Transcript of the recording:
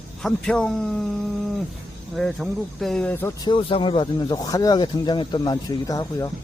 함평의 전국대회에서 최우상을 받으면서 화려하게 등장했던 난초이기도 하고요.